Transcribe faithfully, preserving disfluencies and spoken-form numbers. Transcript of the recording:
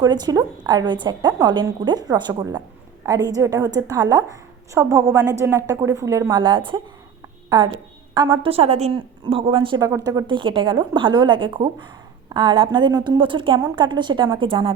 করেছিল, আর রয়েছে একটা নলেন গুড়ের রসগোল্লা। আর এই যে এটা হচ্ছে থালা, সব ভগবানের জন্য একটা করে ফুলের মালা আছে। আর আমার তো সারাদিন ভগবান সেবা করতে করতেই কেটে গেল, ভালোও লাগে খুব। আর আপনাদের নতুন বছর কেমন কাটলো সেটা আমাকে জানাবেন।